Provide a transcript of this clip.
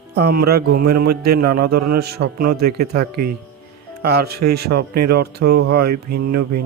আমরা ঘুমের মধ্যে নানা ধরনের স্বপ্ন দেখে থাকি, আর সেই স্বপ্নের অর্থও হয় ভিন্ন ভিন্ন।